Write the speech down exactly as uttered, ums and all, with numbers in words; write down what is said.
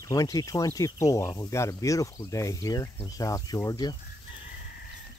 twenty twenty-four. We've got a beautiful day here in South Georgia.